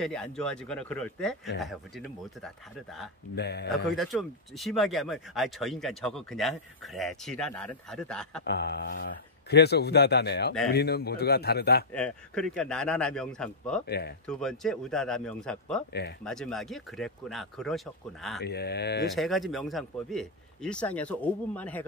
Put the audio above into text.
안 좋아지거나 그럴 때 예. 아, 우리는 모두 다 다르다. 네. 아, 거기다 좀 심하게 하면 아, 저 인간 저거 그냥 그래 지나 나는 다르다. 아, 그래서 우다다네요. 네. 우리는 모두가 다르다. 예, 그러니까 나나나 명상법, 예. 두 번째 우다다 명상법, 예. 마지막이 그랬구나, 그러셨구나. 예. 이 세 가지 명상법이 일상에서 5분만 해.